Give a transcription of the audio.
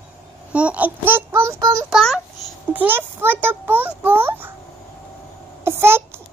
Ik klik pom pom pom. Ik klik voor de pom pom. Effect.